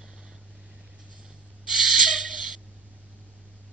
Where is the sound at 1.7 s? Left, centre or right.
Centre.